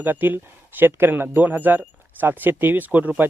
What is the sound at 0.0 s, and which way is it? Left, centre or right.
Speech, right.